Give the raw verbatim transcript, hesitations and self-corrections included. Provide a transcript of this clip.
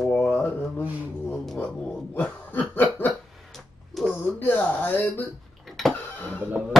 Oh, God.